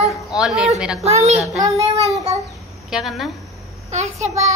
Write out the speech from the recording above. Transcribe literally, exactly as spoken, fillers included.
और लेट मेरा काम हो जाता है। क्या करना है?